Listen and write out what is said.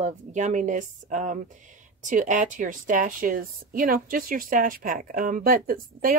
Of yumminess to add to your stashes, you know, just your stash pack. But they